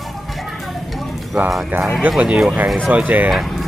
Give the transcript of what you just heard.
Và cả rất là nhiều hàng xôi chè.